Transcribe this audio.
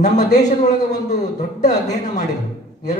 ನಮ್ಮ ದೇಶದೊಳಗೆ ಒಂದು ದೊಡ್ಡ ಅಧ್ಯಯನ ಮಾಡಿದರು.